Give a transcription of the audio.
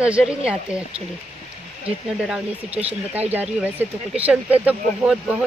नजर ही नहीं आते एक्चुअली, जितने डरावनी सिचुएशन बताई जा रही है। वैसे तो लोकेशन पे तो बहुत बहुत।